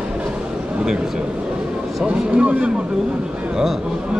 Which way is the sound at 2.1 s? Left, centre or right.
Right.